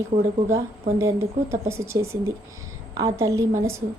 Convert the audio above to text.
కొడుకుగా పొందేందుకు తపస్సు చేసింది. ఆ తల్లి మనసు.